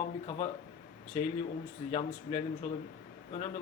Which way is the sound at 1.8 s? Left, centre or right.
Left.